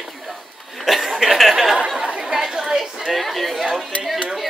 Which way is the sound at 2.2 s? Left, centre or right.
Centre.